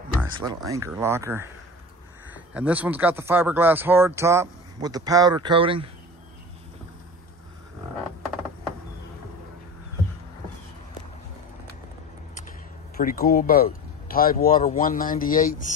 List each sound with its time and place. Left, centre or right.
0.7 s speech: centre
12.4 s speech: left